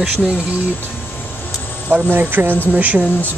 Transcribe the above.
Conditioning, heat, automatic transmissions,